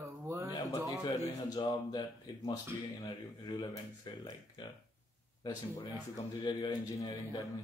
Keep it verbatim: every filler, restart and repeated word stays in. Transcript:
Work, Yeah, but if you are doing a job, that it must be in a re- relevant field. Like uh, that's important. If you completed your engineering, that means.